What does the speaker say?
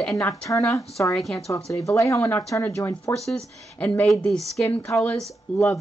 And Nocturna, sorry I can't talk today. Vallejo and Nocturna joined forces and made these skin colors. Love